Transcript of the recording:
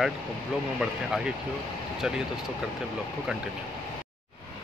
और ब्लॉग में बढ़ते हैं आगे की ओर। तो चलिए दोस्तों करते हैं ब्लॉग को कंटिन्यू।